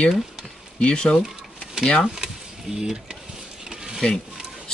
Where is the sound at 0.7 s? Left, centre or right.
Left.